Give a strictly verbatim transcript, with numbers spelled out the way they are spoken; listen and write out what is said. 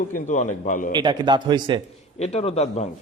কিন্তু অনেক ভালো। এটা কি দাঁত হয়েছে? এটারও দাঁত ভাঙছে।